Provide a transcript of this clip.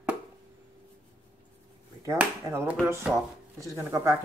Here we go. And a little bit of salt. This is going to go back.